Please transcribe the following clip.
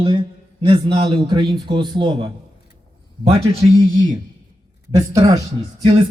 Не знали українського слова. Бачачи її безстрашність,